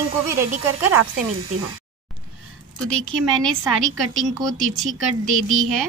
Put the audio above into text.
इनको भी रेडी कर कर आपसे मिलती हूँ। तो देखिए मैंने सारी कटिंग को तिरछी कट दे दी है।